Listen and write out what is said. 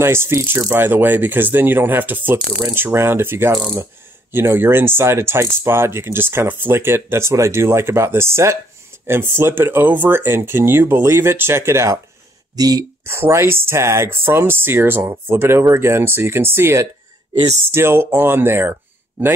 Nice feature, by the way, because then you don't have to flip the wrench around. If you got it on the, you know, you're inside a tight spot, you can just kind of flick it. That's what I do like about this set. And flip it over, and can you believe it? Check it out. The price tag from Sears, I'll flip it over again so you can see it, is still on there.